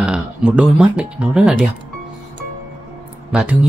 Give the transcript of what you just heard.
Một đôi mắt đấy, nó rất là đẹp. Và thương hiệu.